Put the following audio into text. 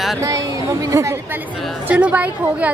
नहीं, मम्मी ने पहले से। चलो बाइक हो गया।